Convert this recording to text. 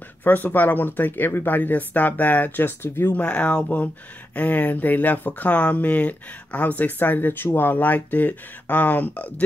First of all, I want to thank everybody that stopped by just to view my album and they left a comment. I was excited that you all liked it.